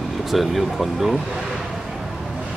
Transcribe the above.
Looks like a new condo.